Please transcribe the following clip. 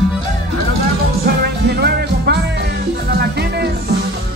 Ahí nos vemos el 29, compadre, de Lalaquines.